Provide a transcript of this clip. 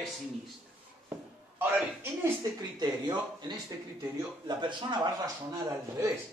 Pesimista. Ahora bien, en este criterio, la persona va a razonar al revés.